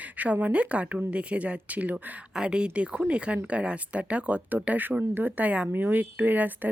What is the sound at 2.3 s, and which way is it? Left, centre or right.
Speech, centre.